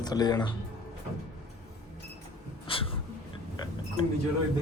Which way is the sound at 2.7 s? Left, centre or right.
Centre.